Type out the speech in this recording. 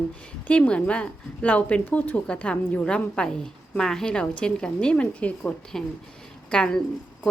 ที่เหมือนว่าเราเป็นผู้ถูกกระทำอยู่ร่ำไปมาให้เราเช่นกัน นี่มันคือกฎแห่ง การกฎ